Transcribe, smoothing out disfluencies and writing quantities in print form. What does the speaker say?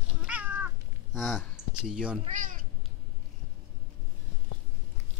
Ah, chillón.